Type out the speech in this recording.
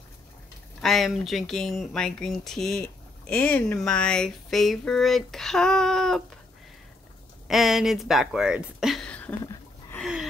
I am drinking my green tea in my favorite cup, and it's backwards.